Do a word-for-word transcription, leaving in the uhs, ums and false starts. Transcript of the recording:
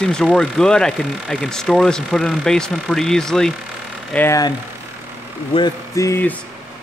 Seems to work good. I can I can store this and put it in the basement pretty easily. And with these